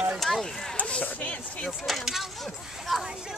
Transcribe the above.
Chance, Chance, slow down.